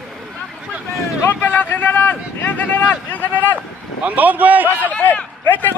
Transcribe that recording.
¡Rómpela, general! ¡Bien, general! ¡Bien, general! ¡Van dos, güey! ¡Vete!